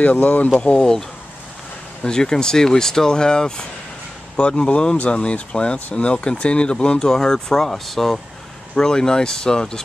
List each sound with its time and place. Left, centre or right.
0.0 s speech: left
0.7 s speech: centre
2.0 s speech: centre